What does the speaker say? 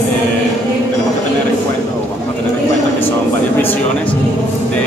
Tenemos que tener en cuenta, o vamos a tener en cuenta, que son varias visiones de